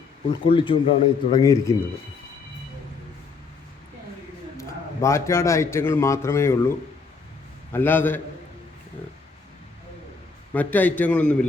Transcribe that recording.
ഉൾക്കൊള്ളിച്ചുകൊണ്ടാണ് ഈ തുടങ്ങിയിരിക്കുന്നത്. ബാറ്റായുടെ ഐറ്റങ്ങൾ മാത്രമേ ഉള്ളൂ, അല്ലാതെ മറ്റ് ഐറ്റങ്ങളൊന്നുമില്ല.